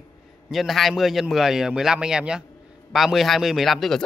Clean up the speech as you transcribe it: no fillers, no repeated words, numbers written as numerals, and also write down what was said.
nhân 20 nhân 10 15 anh em nhé. 30 20 15 tức là rất.